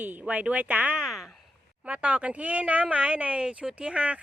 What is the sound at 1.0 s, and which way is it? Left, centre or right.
Speech, centre.